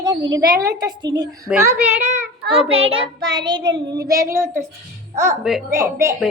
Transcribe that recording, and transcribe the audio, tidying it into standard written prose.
ನಿನ್ನ ಬ್ಯಾಗ್ಲು ತಸ್ತೀನಿ. ಓ ಬೇಡ, ಓ ಬೇಡ, ಬಾರಿ, ನಾನು ನಿನ್ನ ಬ್ಯಾಗ್ಲು ತಸ್ತೀನಿ. ಓ.